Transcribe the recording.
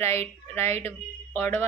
Right odd.